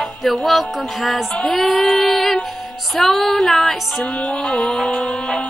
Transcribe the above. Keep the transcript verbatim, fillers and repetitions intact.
The welcome has been so nice and warm.